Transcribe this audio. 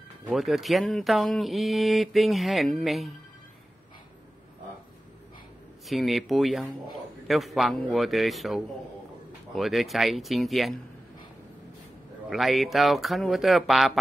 我的天堂一定很美，請你不要的放我的手，我的在今天來到看我的爸爸。